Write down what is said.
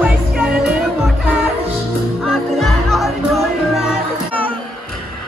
Waist, get a little more cash. After that, I'll enjoy your ass.